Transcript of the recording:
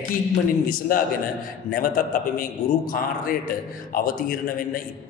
ඉක්මනින් විසඳාගෙන නැවතත් අපි මේ ගුරු කාර්යයට අවතීර්ණ වෙන්න.